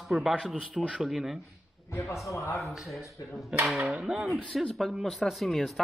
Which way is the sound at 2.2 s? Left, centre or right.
Left.